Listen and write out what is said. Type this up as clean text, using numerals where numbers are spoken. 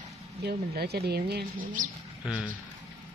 Vô mình lựa cho đều nha. Ừ.